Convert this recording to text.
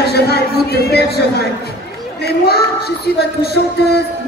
Bergerac, vous de Bergerac. Mais moi, je suis votre chanteuse.